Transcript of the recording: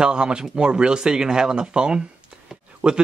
Tell how much more real estate you're going to have on the phone. With the